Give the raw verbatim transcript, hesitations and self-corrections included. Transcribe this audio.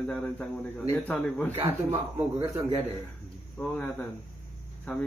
Rencang-rencang menika. Econipun. Katu monggo kersa nggih deh. Oh, ngaten. Sami.